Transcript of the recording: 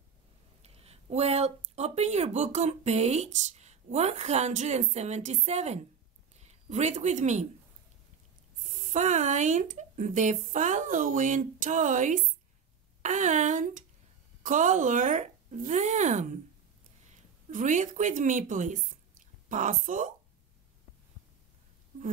Well, open your book on page 177. Read with me. Find the following toys and color them. Read with me, please. Puzzle.